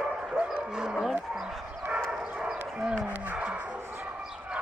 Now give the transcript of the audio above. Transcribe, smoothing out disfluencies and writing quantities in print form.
What?